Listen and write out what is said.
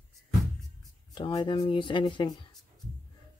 Dye them, use anything.